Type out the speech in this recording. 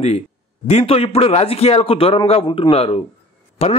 దీంతో ఇప్పుడు రాజకీయాలకు దూరంగా ఉంటున్నారు. పనులు.